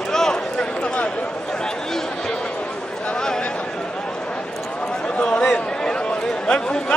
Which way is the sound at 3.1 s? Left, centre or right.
Centre.